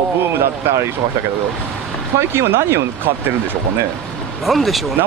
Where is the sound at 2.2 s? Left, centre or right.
Right.